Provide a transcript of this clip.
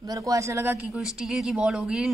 मेरे को ऐसा लगा कि कोई स्टील की बॉल होगी।